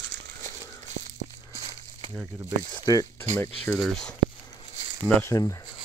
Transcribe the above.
I gotta get a big stick to make sure there's nothing